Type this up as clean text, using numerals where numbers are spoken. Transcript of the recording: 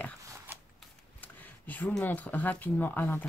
Je vous montre rapidement à l'intérieur.